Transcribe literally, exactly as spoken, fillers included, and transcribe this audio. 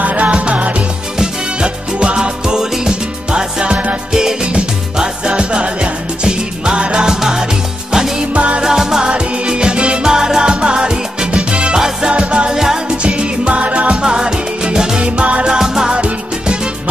मारामारी. लखवा कोली बाजारात गेली, बाजारवाल्यांची मारामारी आणि मारामारी आणि मारामारी, बाजारवाल्यांची मारामारी आणि मारामारी.